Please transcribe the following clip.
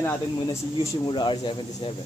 Natin muna si Yoshimura R77.